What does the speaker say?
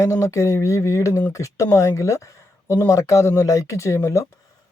എന്നൊക്കെ ഈ വീട് നിങ്ങൾക്ക് ഇഷ്ടമായെങ്കിൽ ഒന്ന് മറക്കാതെ ഒന്ന് ലൈക്ക് ചെയ്യുമല്ലോ.